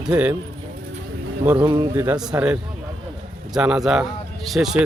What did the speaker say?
মরহুম দিদার স্যারের জানাজা শেষে।